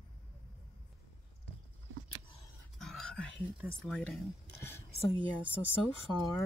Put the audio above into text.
Oh, I hate this lighting. So yeah, so far.